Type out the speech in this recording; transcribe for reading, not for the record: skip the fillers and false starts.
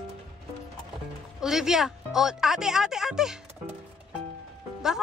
Olivia! Oh, ate, ate, ate! Baka